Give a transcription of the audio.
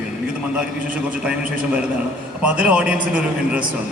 എനിക്കത് മന്ദാകിനിക്ക് ശേഷം കുറച്ച് ടൈമിന് ശേഷം വരുന്നതാണ്. അപ്പോൾ അതിൽ ഓഡിയൻസിന് ഒരു ഇൻട്രസ്റ്റ് ഉണ്ട്.